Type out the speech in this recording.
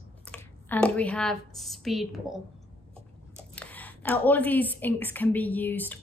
And we have Speedball. Now all of these inks can be used